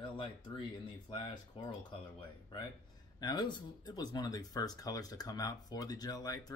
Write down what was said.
Gel-Lyte 3 in the Flash Coral colorway, right? Now it was one of the first colors to come out for the Gel-Lyte